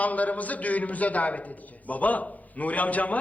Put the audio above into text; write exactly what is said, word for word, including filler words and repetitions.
Düşmanlarımızı düğünümüze davet edeceğiz. Baba, Nuri amcam var.